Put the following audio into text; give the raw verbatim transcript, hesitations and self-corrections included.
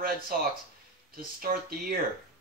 Red Sox to start the year.